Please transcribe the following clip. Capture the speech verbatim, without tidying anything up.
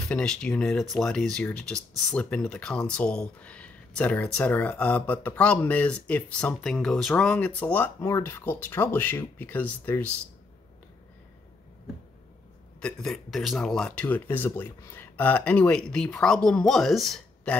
Finished unit, it's a lot easier to just slip into the console, et cetera, et cetera. Uh, but the problem is, if something goes wrong, it's a lot more difficult to troubleshoot because there's th- th- there's not a lot to it visibly. Uh, anyway, the problem was that